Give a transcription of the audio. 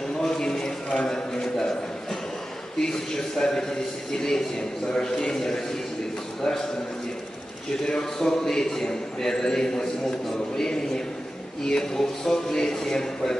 Многими памятными датами: 1150-летием зарождения российской государственности, 400-летием преодоления смутного времени и 200-летием победы.